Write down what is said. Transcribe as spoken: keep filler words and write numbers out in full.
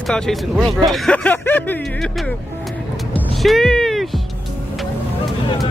Cloud chaser in the world, bro. Sheesh.